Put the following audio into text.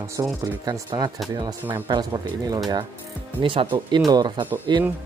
Langsung belikan setengah, jadi langsung nempel seperti ini lur ya. Ini 1 in lur, 1 in.